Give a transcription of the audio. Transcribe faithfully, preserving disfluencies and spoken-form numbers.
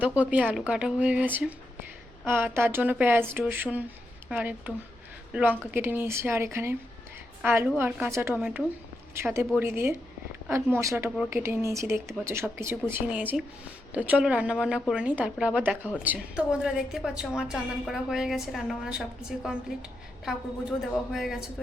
তো কপি আলু কাটা হয়ে গেছে, আর তার জন্য পেঁয়াজ রসুন আর একটু লঙ্কা কেটে নিয়েছি। আর এখানে আলু আর কাঁচা টমেটো সাথে বড়ি দিয়ে আর মশলাটা পুরো কেটে নিয়েছি, দেখতে পাচ্ছ সব কিছু গুছিয়ে নিয়েছি। তো চলো রান্না বান্না করে নিই, তারপর আবার দেখা হচ্ছে। তো বন্ধুরা দেখতে পাচ্ছ আমার চান্দান করা হয়ে গেছে, রান্নাবান্না সব কিছু কমপ্লিট, ঠাকুর পুজো দেওয়া হয়ে গেছে। তো।